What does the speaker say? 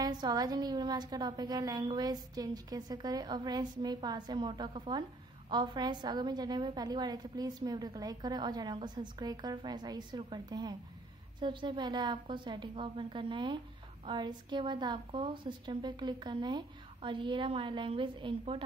Friends, स्वागत है video में। आज का टॉपिक है लैंग्वेज चेंज कैसे करें। और फ्रेंड्स, मेरे पास है मोटो का फ़ोन। और फ्रेंड्स, अगर मैं चैनल में पहली बार आए तो प्लीज़ मेरे वीडियो को लाइक करें और चैनल को सब्सक्राइब करें। फ्रेंड्स, आइए शुरू करते हैं। सबसे पहले आपको सेटिंग ओपन करना है और इसके बाद आपको सिस्टम पे क्लिक करना है और ये रहा हमारा लैंग्वेज इनपुट।